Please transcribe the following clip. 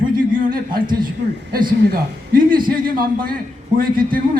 조직위원회 발대식을 했습니다. 이미 세계 만방에 보였기 때문에.